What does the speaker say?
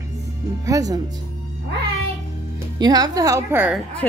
Presents. All right. You have to help her.